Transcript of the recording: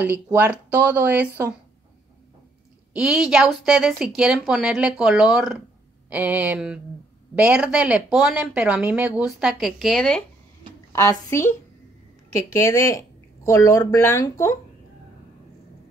Licuar todo eso. Y ya ustedes si quieren ponerle color verde le ponen, pero a mí me gusta que quede así, que quede color blanco.